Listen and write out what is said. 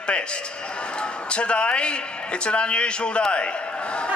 Best. Today, it's an unusual day.